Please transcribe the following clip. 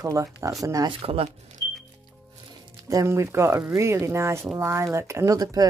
Colour. That's a nice colour. Then we've got a really nice lilac, another